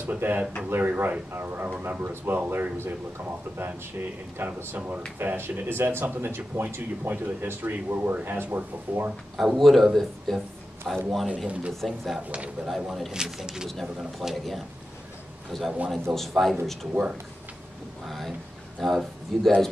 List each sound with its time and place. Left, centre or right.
0.0 s speech: right
9.4 s speech: centre
11.2 s speech: centre
11.7 s speech: centre
13.7 s speech: centre
16.9 s speech: centre
18.0 s speech: centre